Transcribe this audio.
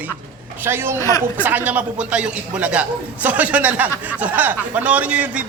Siya yung sa kanya mapupunta yung Eat Bulaga. So yun na lang. So panoorin niyo yung video.